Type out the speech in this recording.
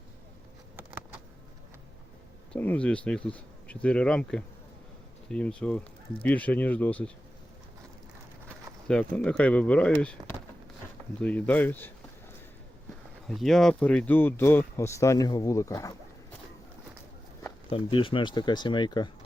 Та ну, звісно, їх тут 4 рамки, то їм цього більше, ніж досить. Так, ну нехай вибирають, доїдають. А я перейду до останнього вулика. Там більш-менш така сімейка.